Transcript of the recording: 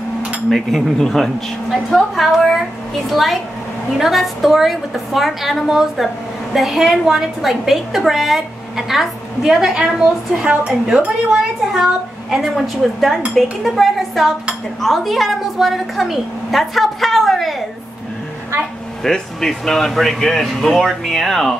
Making lunch. I told Power, he's like, you know that story with the farm animals, the hen wanted to bake the bread and asked the other animals to help and nobody wanted to help, and then when she was done baking the bread herself, then all the animals wanted to come eat. That's how Power is. This be smelling pretty good. Lord me out.